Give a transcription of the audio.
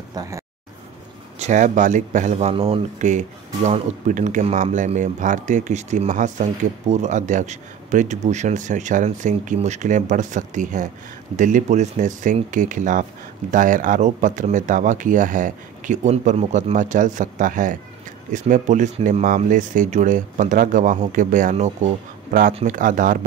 सकता है। 6 बालिग पहलवानों के यौन उत्पीड़न के मामले में भारतीय कुश्ती महासंघ के पूर्व अध्यक्ष बृजभूषण शरण सिंह की मुश्किलें बढ़ सकती हैं। दिल्ली पुलिस ने सिंह के खिलाफ दायर आरोप पत्र में दावा किया है कि उन पर मुकदमा चल सकता है। इसमें पुलिस ने मामले से जुड़े 15 गवाहों के बयानों को प्राथमिक आधार।